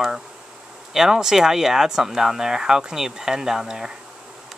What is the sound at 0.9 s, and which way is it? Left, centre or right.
Speech, centre.